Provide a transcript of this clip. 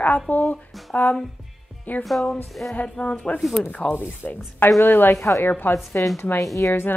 Apple earphones, headphones, what do people even call these things? I really like how AirPods fit into my ears, and